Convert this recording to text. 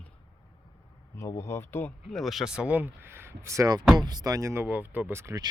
Нового авто, не лише салон, все авто в стані нового авто без ключа.